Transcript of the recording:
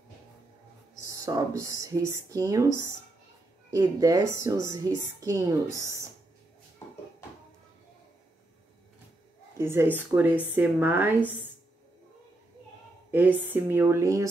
Sobe os risquinhos e desce os risquinhos. Quiser escurecer mais esse miolinho,